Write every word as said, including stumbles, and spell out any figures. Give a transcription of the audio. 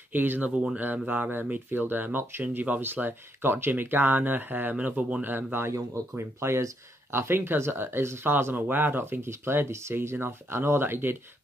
He's another one um, of our uh, midfield um, options. You've obviously got Jimmy Garner, um, another one um, of our young upcoming players. I think as, as far as I'm aware, I don't think he's played this season. I, I know that he did